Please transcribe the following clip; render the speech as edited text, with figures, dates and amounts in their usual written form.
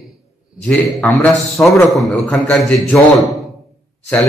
যে আমরা সব রকম ওখানকার যে জল।